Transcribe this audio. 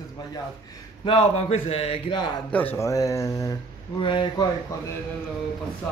Sbagliato. No, ma questo è grande. Lo so, è. Qua è quando nel passato.